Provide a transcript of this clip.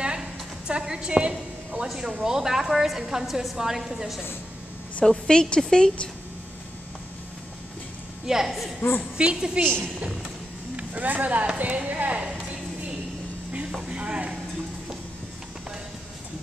Neck, tuck your chin. I want you to roll backwards and come to a squatting position. So feet to feet? Yes. Feet to feet. Remember that. Stay in your head. Feet to feet. All right.